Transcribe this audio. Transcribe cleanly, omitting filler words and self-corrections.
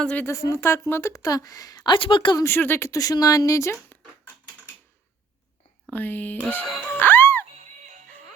Vidasını takmadık da. Aç bakalım şuradaki tuşunu anneciğim. Ay. Aa!